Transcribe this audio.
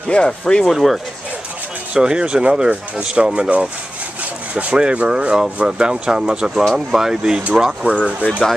Yeah, free would work. So here's another installment of the flavor of downtown Mazatlan by the rock where they